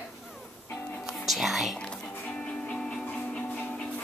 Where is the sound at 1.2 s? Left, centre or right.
Centre.